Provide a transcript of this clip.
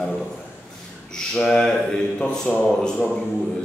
Narodowe. Że to, co zrobił